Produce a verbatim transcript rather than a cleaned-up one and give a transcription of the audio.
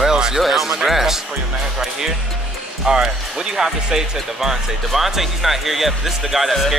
Else, your ass is grass. For your man right here. All right, what do you have to say to Devontae? Devontae, he's not here yet, but this is the guy that scared.